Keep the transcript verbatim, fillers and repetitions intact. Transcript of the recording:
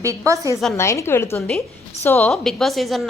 Big boss season నైన్కి వెళుతుంది. So big boss season.